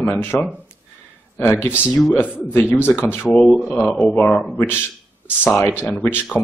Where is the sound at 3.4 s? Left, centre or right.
Centre.